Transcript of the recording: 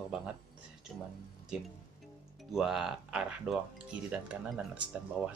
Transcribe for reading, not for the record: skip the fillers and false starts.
Banget, cuman game dua arah doang, kiri dan kanan dan atas dan bawah.